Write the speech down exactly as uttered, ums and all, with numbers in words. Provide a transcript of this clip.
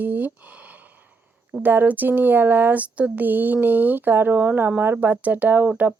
দারুচিনি এলাচ তো দিই নেই, কারণ আমার বাচ্চাটা ওটা।